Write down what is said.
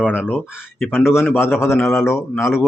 విజయవాడలో. ఈ పండుగని భాద్రపద నెలలో 4.